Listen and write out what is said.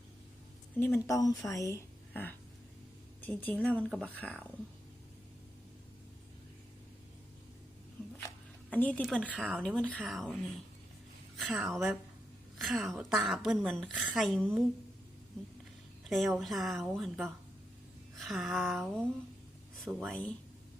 อันนี้มันต้องไฟ อ่ะ จริงๆ แล้วมันก็บ่ขาว อันนี้ตี้เปิ้นขาวนี่เปิ้นขาวนี่ ขาวแบบขาว ต๋าเปิ้นเหมือนไข่มุก แพรวพราว หันก่อ ขาว สวย